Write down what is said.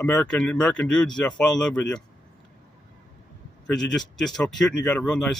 American dudes fall in love with you because you're just so cute and you got a real nice